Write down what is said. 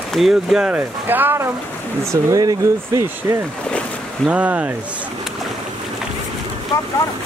You got it. Got him. It's a very good fish, yeah. Nice. Bob got him.